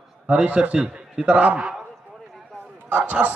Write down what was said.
Harish FC Sitaram अच्छा।